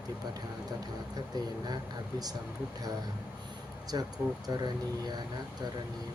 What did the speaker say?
ปฏิปทาตถาคเตนะ อภิสัมพุทธา จักขุกรณี ญาณกรณี